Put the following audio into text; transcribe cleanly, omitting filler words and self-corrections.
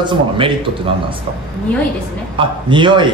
脱毛のメリットって何なんですか？匂いですね。あ、匂い。